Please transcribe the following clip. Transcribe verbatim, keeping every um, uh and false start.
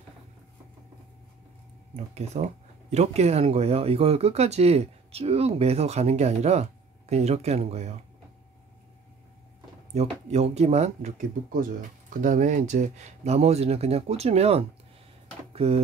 이렇게 해서 이렇게 하는 거예요. 이걸 끝까지 쭉 매서 가는 게 아니라 그냥 이렇게 하는 거예요. 여, 여기만 이렇게 묶어줘요. 그 다음에 이제 나머지는 그냥 꽂으면 그.